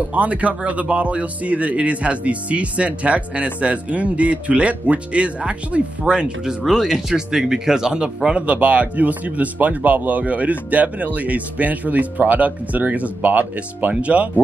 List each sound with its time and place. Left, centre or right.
0.1 s speech: right
6.6 s speech: centre; by 14.4 s right